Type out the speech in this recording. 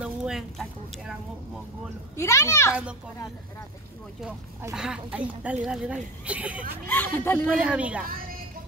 Vuelta como que era mongolo. ¡Irania! Buscando comida. Espérate, espérate, aquí voy yo. Ajá, ahí, dale, dale, dale. Dale, dale, amiga.